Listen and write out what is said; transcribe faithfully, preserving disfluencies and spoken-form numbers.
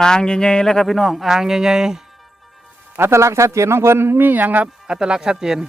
อ่างใหญ่ๆเลยครับพี่น้องอ่างใหญ่ๆอัตลักษณ์ชัดเจนของเพิ่นมีหยังครับ อัตลักษณ์ชัดเจน